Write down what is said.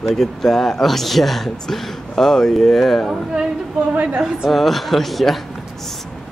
Look at that. Oh, yes. Oh, yeah. Oh, I need to blow my nose. Oh, yes.